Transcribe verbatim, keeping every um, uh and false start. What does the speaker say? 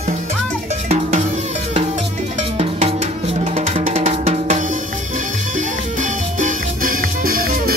(no speech)